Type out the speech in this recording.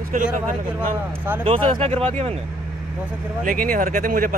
इसका जो करना कर ना, 210 का गिरवा दिया मैंने, 200 गिरवा, लेकिन ये हरकतें मुझे।